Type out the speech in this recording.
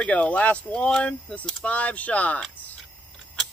We go, last one. This is 5 shots.